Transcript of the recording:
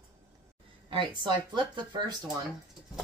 All right, so I flipped the first one.